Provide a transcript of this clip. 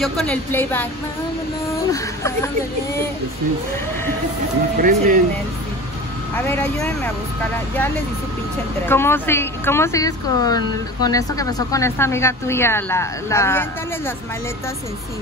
Yo con el playback. Vámonos. Ándale. Sí. Prenden. A ver, ayúdenme a buscarla. Ya les di su pinche entrevista. ¿Cómo sigues con esto que pasó con esta amiga tuya? Aviéntales las maletas encima.